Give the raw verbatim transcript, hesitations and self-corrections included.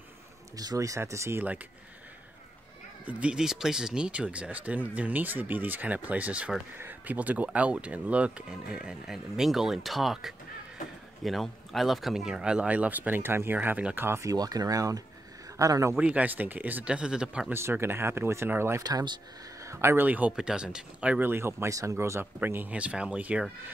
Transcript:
It's just really sad to see, like, th- these places need to exist, and there needs to be these kind of places for people to go out and look and, and, and mingle and talk. You know, I love coming here. I, I love spending time here, having a coffee, walking around. I don't know. What do you guys think? Is the death of the department store gonna happen within our lifetimes? I really hope it doesn't. I really hope my son grows up bringing his family here.